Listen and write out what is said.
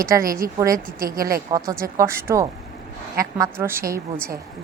এটা রেডি করে দিতে গেলে কত যে কষ্ট, একমাত্র সেই বুঝে।